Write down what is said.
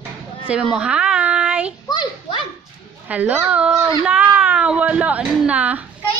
Sabi mo, hi! Hello! Na, wala na.